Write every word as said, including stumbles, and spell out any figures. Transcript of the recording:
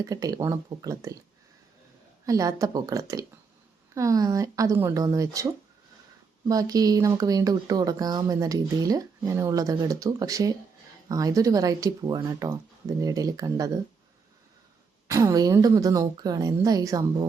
എടുക്കട്ടെ ഓണപ്പൂക്കളത്തിൽ, അല്ല അത്തപ്പൂക്കളത്തിൽ. അതും കൊണ്ടുവന്ന് വെച്ചു. ബാക്കി നമുക്ക് വീണ്ടും ഇട്ട് കൊടുക്കാം എന്ന രീതിയിൽ ഞാൻ ഉള്ളതൊക്കെ എടുത്തു. പക്ഷേ ആ ഇതൊരു വെറൈറ്റി പൂവാണ് കേട്ടോ ഇതിന്റെ ഇടയിൽ കണ്ടത്. വീണ്ടും ഇത് നോക്കുകയാണ്, എന്താ ഈ സംഭവം.